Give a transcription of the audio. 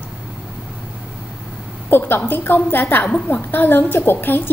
Cuộc tổng tiến công đã tạo bước ngoặt to lớn cho cuộc kháng chiến.